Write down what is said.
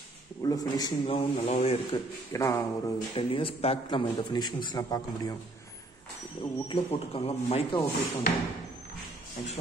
உள்ள ஃபினிஷிங்லாம் நல்லாவே இருக்குது. ஏன்னா ஒரு 10 இயர்ஸ் பேக் நம்ம இந்த ஃபினிஷிங்ஸ்லாம் பார்க்க முடியும். வுட்டில் போட்டிருக்காங்களா, மைக்கா ஒட்டிருக்காங்க. ஆக்சுவலாக.